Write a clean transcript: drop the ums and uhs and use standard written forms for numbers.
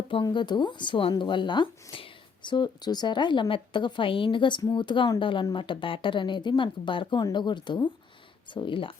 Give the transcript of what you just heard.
పొంగదు. So అందువల్ల so చూసారా, ఇలా మెత్తగా ఫైన్గా స్మూత్గా ఉండాలన్నమాట బ్యాటర్ అనేది, మనకు బరక ఉండకూడదు. సో ఇలా.